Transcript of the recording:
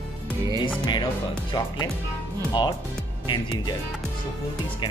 It's made of chocolate, oat, and ginger. So four things can.